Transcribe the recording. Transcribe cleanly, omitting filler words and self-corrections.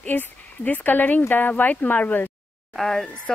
Is discoloring the white marble. So.